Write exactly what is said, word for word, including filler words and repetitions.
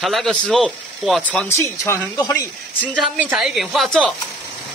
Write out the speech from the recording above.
他那个时候哇，喘气喘很够力，心脏病差一点发作。